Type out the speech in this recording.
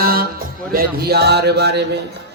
ব্যাধি আর বাড়বে।